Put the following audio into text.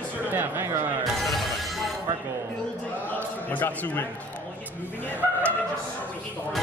Yeah, Vanguard. Sparkle. Magatsu win. Moving it, and then just swinging.